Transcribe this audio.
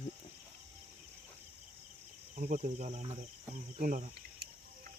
అనుకోతుంది చాలా మరి ఉండాలి.